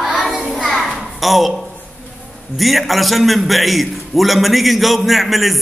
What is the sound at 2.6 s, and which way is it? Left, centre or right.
A man's voice, centre.